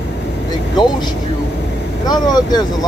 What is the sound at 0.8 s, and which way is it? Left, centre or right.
Vehicle, centre.